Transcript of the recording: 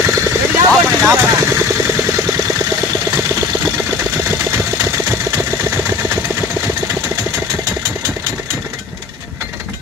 Of பண்ணிடு, of பண்ணிடு.